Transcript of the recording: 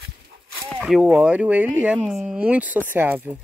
E o Oreo, ele é muito sociável.